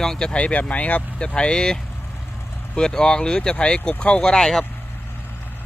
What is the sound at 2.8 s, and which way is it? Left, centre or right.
Speech, centre.